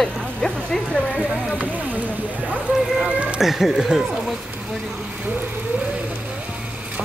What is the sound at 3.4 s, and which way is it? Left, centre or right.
Speech, centre.